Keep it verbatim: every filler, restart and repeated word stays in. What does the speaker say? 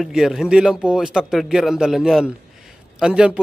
Gear, hindi lang po stock third gear ang dala niyan. Andyan po.